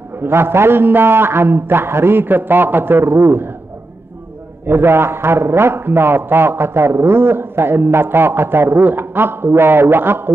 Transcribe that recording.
غفلنا عن تحريك طاقة الروح. إذا حركنا طاقة الروح فإن طاقة الروح أقوى وأقوى.